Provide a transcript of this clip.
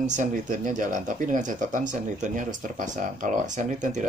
Send return-nya jalan, tapi dengan catatan send return-nya harus terpasang. Kalau send return tidak